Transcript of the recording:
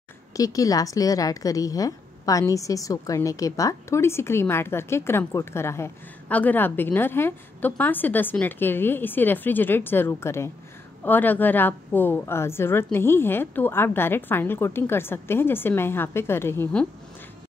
Cake की last layer add करी है। पानी से सोक करने के बाद थोड़ी सी क्रीम ऐड करके क्रम कोट करा है। अगर आप बिगनर हैं तो 5 से 10 मिनट के लिए इसे रेफ्रिजरेट ज़रूर करें और अगर आपको ज़रूरत नहीं है तो आप direct final coating कर सकते हैं, जैसे मैं यहाँ पे कर रही हूँ।